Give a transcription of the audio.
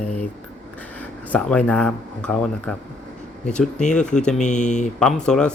สระว่ายน้ำของเขานะครับ ในชุดนี้ก็คือจะมีปั๊มโซลาร์